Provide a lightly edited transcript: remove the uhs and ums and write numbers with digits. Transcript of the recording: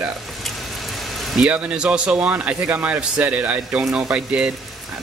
Up. The oven is also on. I think I might have said it. I don't know if I did.